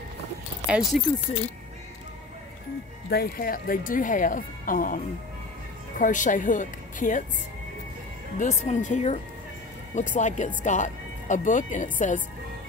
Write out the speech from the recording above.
As you can see, they do have crochet hook kits. This one here looks like it's got a book and it says